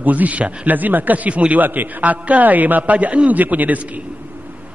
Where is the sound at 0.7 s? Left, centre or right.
Right.